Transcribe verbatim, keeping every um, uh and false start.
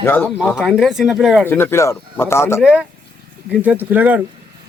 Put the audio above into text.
కాదు. మా తండ్రే చిన్న పిల్లగాడు. చిన్న పిల్లగాడు మా తాత. తండ్రే గింతెత్తు పిల్లగాడు.